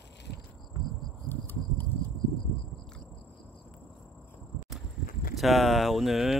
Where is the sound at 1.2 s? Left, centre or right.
Left.